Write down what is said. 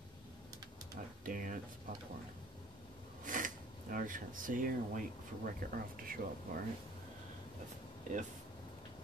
Dance popcorn. Now we're just gonna sit here and wait for Wreck-It Ralph to show up, alright? If